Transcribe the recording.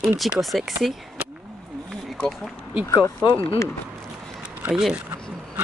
Un chico sexy. Y cojo. Y cojo. Oye.